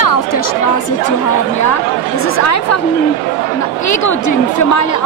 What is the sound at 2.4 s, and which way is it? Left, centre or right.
Speech, left.